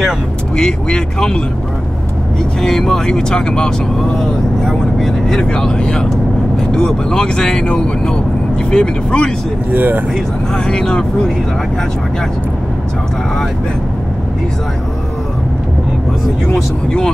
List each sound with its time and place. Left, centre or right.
0.6 s speech: centre
2.6 s speech: centre
9.7 s speech: right
10.5 s speech: centre
16.5 s speech: centre